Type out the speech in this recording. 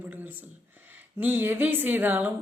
சொல். நீ எதை செய்தாலும்.